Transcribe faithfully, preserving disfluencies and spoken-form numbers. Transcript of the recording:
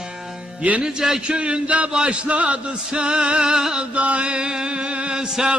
Yenice köyünde başladı sevdayı.